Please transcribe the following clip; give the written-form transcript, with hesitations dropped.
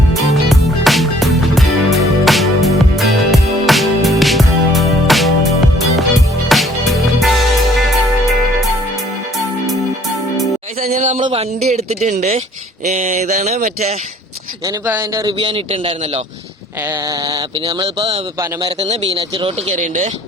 നമ്മൾ വണ്ടി എടുത്തിട്ടുണ്ട്. ഇതാണ് മറ്റേ ഞാനിപ്പോൾ അതിന്റെ റിവ്യൂ ഞാൻ ഇട്ടിട്ടുണ്ടായിരുന്നല്ലോ. പിന്നെ നമ്മളിപ്പോൾ പനമരത്തിൽ നിന്ന് ബീനാച്ചി റോട്ട് കയറിയിട്ടുണ്ട്.